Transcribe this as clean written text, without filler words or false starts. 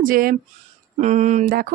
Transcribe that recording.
যে দেখো।